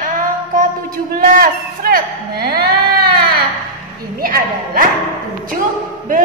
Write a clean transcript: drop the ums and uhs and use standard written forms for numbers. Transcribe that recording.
Angka 17. Seret. Nah, ini adalah 17.